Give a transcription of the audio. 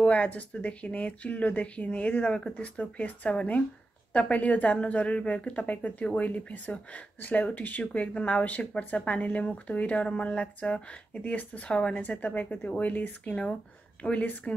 आए जस्तो देखिने, चिल्लो देखिने, यदि तपाईँको त्यस्तो फेस छ भने तपाईँले यो जान्नु जरुरी भयो कि तपाईँको त्यो ओइली फेस हो, जसलाई टिस्युको एकदम आवश्यक पर्छ, पानीले मुख धोइरहन मन लाग्छ। यदि यस्तो छ भने चाहिँ तपाईँको त्यो ओइली स्किन हो। Oily skin.